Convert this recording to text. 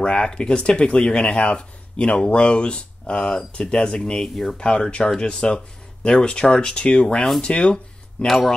Rack, because typically you're going to have, you know, rows to designate your powder charges. So there was charge 2, round 2. Now we're